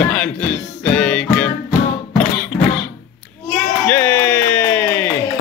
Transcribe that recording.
Time to say goodbye. Yay!